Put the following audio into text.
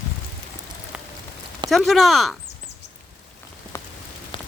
점순아.